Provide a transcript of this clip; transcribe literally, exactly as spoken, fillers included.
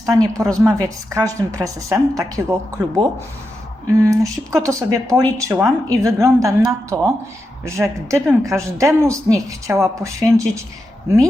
Stanie porozmawiać z każdym prezesem takiego klubu. Mm, Szybko to sobie policzyłam i wygląda na to, że gdybym każdemu z nich chciała poświęcić.